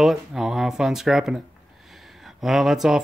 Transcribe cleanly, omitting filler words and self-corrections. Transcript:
It. I'll have fun scrapping it. Well, that's all.